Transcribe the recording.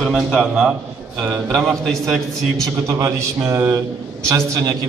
Eksperymentalna. W ramach tej sekcji przygotowaliśmy przestrzeń, jak i